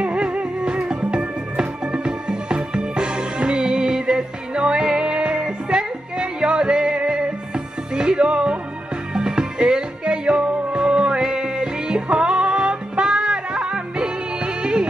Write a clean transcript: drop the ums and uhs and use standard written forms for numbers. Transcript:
Mi destino es el que yo decido, el que yo elijo para mí.